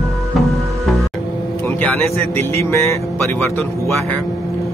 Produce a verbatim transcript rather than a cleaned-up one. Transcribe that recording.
उनके आने से दिल्ली में परिवर्तन हुआ है।